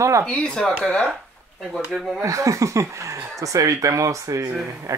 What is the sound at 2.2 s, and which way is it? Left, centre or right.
Speech, right.